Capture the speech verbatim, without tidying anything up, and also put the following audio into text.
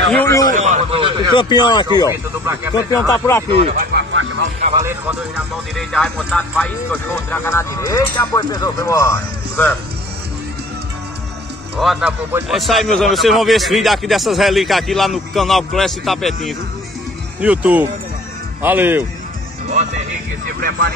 E o, e o, o campeão aqui, ó. O campeão tá por aqui. É isso aí, meus amigos. Vocês vão ver esse vídeo aqui dessas relíquias aqui lá no canal Clécio Itapetim, viu? No YouTube. Valeu. Henrique, se prepare.